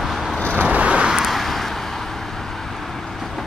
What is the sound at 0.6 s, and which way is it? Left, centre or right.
Vehicle, right.